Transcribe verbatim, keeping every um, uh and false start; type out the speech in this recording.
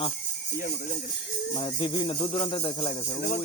মানে বিভিন্ন দূর দূরান্ত থেকে খেলাইতেছে।